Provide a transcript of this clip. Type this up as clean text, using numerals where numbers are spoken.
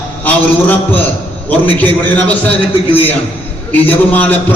ആ ഒരു ഉറപ്പ് ഓർമ്മിക്കുക. ഇവിടെ ഞാൻ അവസാനിപ്പിക്കുകയാണ്. ഈ ജപമാല.